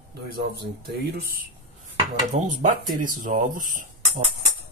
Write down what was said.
Dois ovos inteiros. Agora vamos bater esses ovos. Ó.